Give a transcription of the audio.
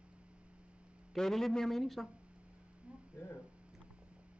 Gav det lidt mere mening så? Ja.